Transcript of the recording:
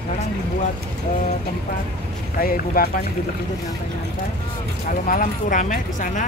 Sekarang dibuat tempat kayak ibu bapak nih duduk-duduk nyantai-nyantai. Kalau malam tuh rame di sana.